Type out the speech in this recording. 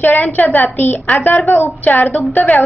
शेळ्यांच्या जाती, आजार व उपचार, दुग्ध.